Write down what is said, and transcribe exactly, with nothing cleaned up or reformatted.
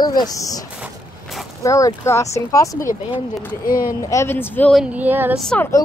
Service railroad crossing, possibly abandoned in Evansville, Indiana. This is on